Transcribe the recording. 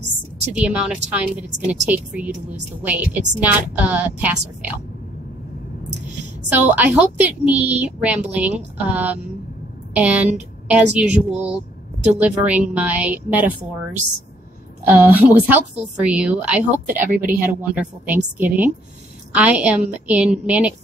To the amount of time that it's going to take for you to lose the weight. It's not a pass or fail. So I hope that me rambling and, as usual, delivering my metaphors was helpful for you. I hope that everybody had a wonderful Thanksgiving. I am in manic